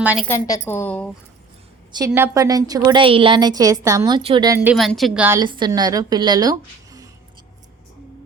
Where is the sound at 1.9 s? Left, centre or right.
Centre.